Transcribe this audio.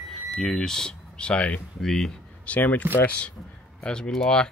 Use, say, the sandwich press as we like.